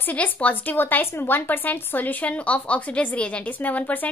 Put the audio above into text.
Oxidase positive होता है, इसमें 1% solution of oxidase reagent, इसमें 1%